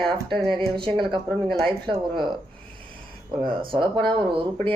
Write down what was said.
After நிறைய விஷயங்களுக்கு அப்புறம் நீங்கள் லைஃப்பில் ஒரு சொல்லப்போனால் ஒரு உருப்படியாக.